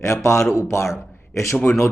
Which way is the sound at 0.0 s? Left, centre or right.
Left.